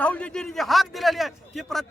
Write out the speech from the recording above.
राहुलजींनी जी हाक दिलेली आहे की.